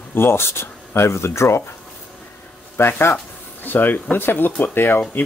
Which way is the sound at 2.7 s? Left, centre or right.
Left.